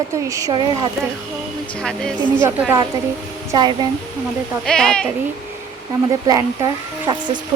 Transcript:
তো ঈশ্বরের হাতে, তিনি যত তাড়াতাড়ি চাইবেন আমাদের তত তাড়াতাড়ি আমাদের প্ল্যানটা সাকসেসফুল।